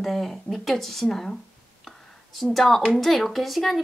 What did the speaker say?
네, 믿겨지시나요? 진짜 언제 이렇게 시간이